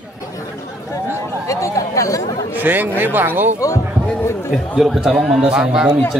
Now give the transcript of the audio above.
Sing, ini Bang. Jero pecalang mangda sayaga ngicén.